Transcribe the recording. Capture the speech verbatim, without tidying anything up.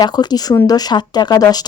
দেখো কি সুন্দর সাত টাকা দশ।